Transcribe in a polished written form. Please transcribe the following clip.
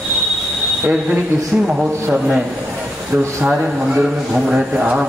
एक दिन इसी महोत्सव में जो सारे मंदिरों में घूम रहे थे,